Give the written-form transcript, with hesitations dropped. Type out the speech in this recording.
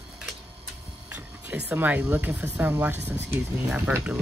Is somebody looking for something, watching some, excuse me, I burped a little.